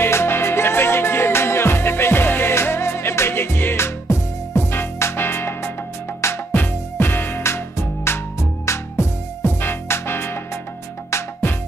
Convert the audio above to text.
Ɛbɛyɛ yie, minya, ɛbɛyɛ yie, ɛbɛyɛ yie.